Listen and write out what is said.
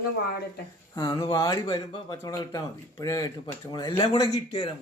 ഒന്ന് വാടട്ടെ. ആ, ഒന്ന് വാടി വരുമ്പോൾ പച്ചമുളക് ഇട്ടാൽ മതി. ഇപ്പോഴേ ഇട്ട് പച്ചമുളക് എല്ലാം കൂടെ ഇട്ട് തരാം.